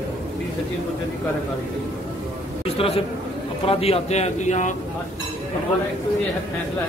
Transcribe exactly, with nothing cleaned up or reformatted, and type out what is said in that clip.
श्री सचिन गुर्जर जी कार्यकारी। इस तरह से अपराधी आते हैं कि यहाँ हमारा एक तो ये है फैसला।